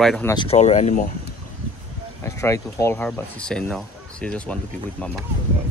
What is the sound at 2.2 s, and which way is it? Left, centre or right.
Speech, centre.